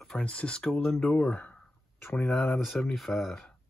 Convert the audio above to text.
Francisco Lindor, 29 out of 75.